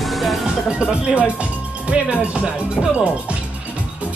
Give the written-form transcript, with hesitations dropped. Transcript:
Ребята, только что наклеилась. Время начинать. Come on!